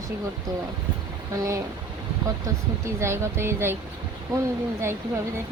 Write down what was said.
করতো, মানে কত ছুটি যায়, কত এ যায়, কোন দিন যায়, কীভাবে যায়।